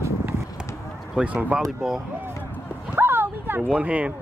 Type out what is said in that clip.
Let's play some volleyball with one hand.